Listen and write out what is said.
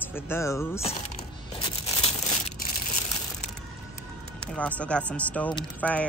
For those. They've also got some Stonefire